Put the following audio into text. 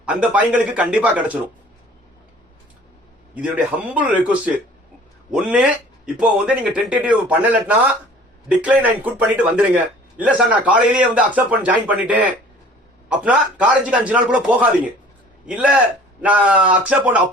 அந்த பையங்களுக்கு கண்டிப்பா கிடைச்சிரும். இது என்னுடைய ஹம்பிள் ரெக்வஸ்ட். ஒண்ணு, இப்போ வந்து நீங்க டென்டேட்டிவ் பண்ணலன்னா decline and quit பண்ணிட்டு வந்துருங்க. இல்ல சார், நான் காலையிலேயே வந்து அக்செப்ட் பண்ணி ஜாயின் பண்ணிட்டேன் அப்படின்னா காலேஜுக்கு 5 நாள் கூட போகாதீங்க. இல்ல நான் அக்செப்ட் பண்ண.